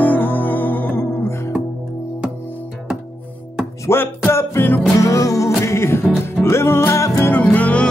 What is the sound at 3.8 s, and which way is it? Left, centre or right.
Music, left.